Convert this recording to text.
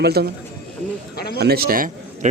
వెళ్తుందా? అన్నీ వచ్చినాయా?